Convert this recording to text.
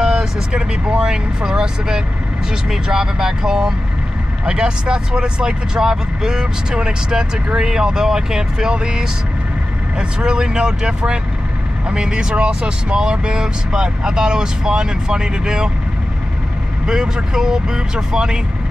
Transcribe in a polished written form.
It's gonna be boring for the rest of it. It's just me driving back home. I guess that's what it's like to drive with boobs to an extent degree, although I can't feel these. It's really no different. I mean, these are also smaller boobs, but I thought it was fun and funny to do. Boobs are cool, boobs are funny.